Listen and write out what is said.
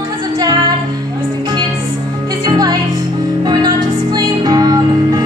Because of Dad, his new kids, his new life, we're not just plain mom.